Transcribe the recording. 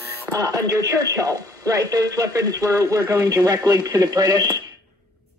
Under Churchill, right? Those weapons were going directly to the British.